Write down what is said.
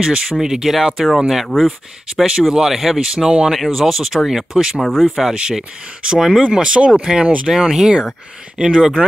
Dangerous for me to get out there on that roof, especially with a lot of heavy snow on it, and it was also starting to push my roof out of shape. So I moved my solar panels down here into a